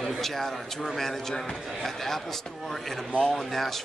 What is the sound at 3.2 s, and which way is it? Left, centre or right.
Speech, centre.